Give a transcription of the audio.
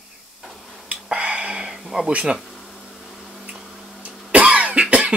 Обычно.